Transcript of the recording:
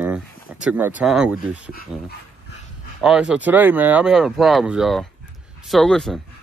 Man. I took my time with this shit, man. All right, so today, man, I've been having problems, y'all. So listen.